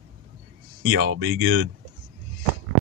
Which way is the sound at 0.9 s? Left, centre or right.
Right.